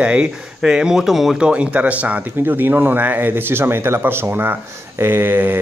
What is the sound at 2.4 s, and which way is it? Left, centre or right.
Speech, right.